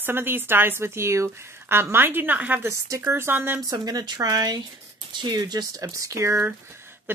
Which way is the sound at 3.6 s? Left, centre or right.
Right.